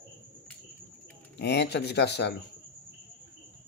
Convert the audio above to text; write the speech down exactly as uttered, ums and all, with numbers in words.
Entra, desgraçado.